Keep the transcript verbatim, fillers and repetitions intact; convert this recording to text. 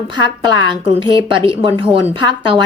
ภาคกลางกรุงเทพปริมณฑลภาคตะวัน